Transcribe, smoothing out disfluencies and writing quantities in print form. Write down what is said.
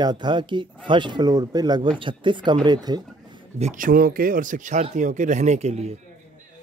क्या था कि फर्स्ट फ्लोर पे लगभग 36 कमरे थे भिक्षुओं के और शिक्षार्थियों के रहने के लिए।